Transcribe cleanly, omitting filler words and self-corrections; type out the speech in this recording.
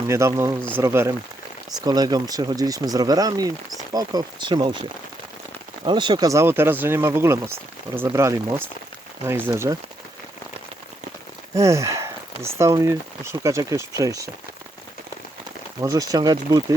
Niedawno z rowerem, z kolegą przychodziliśmy z rowerami, spoko, trzymał się. Ale się okazało teraz, że nie ma w ogóle mostu. Rozebrali most na Izerze. Ech, zostało mi poszukać jakiegoś przejścia. Może ściągać buty.